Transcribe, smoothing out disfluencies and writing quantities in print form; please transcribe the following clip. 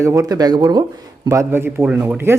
ব্যাগে পড়তে ব্যাগে পরবো, বাদ বাকি পরে নেবো, ঠিক আছে।